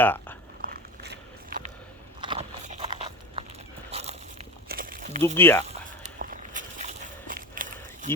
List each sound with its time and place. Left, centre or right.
0.0 s a sound: centre
0.6 s biting: right
2.2 s biting: right
3.9 s a sound: right
5.2 s speech: centre
5.6 s walk: right